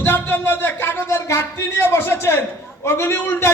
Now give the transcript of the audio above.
বোঝার জন্য যে কাগজের ঘাটতি নিয়ে বসেছেন ওগুলি উল্টা।